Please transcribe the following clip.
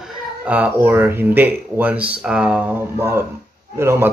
Or hindi once.